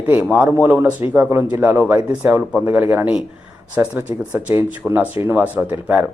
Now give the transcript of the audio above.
అయితే మారుమూల ఉన్న శ్రీకాకుళం జిల్లాలో వైద్య సేవలు పొందగలిగానని శస్త్రచికిత్స చేయించుకున్న శ్రీనివాసరావు తెలిపారు.